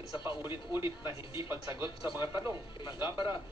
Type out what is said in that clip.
Sa paulit-ulit na hindi pagsagot sa mga tanong ng Kamara.